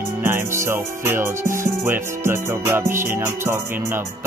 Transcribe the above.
I'm so filled with the corruption. I'm talking about.